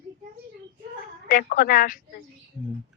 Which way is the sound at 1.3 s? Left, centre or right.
Left.